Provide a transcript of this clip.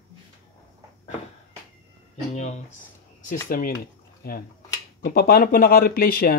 Yan yung system unit. Ayan. Kung paano po naka-replace yan,